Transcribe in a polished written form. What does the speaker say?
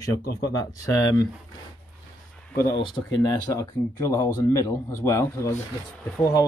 I've got that all stuck in there so that I can drill the holes in the middle as well. So I've got the four holes.